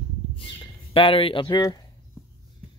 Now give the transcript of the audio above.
Battery up here.